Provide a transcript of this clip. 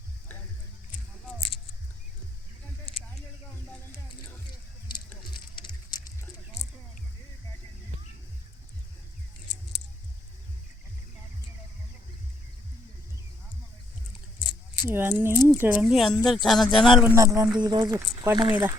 ఇవన్నీ చూడండి, అందరు చాలా జనాలు ఉన్నారు ఈరోజు కొండ మీద.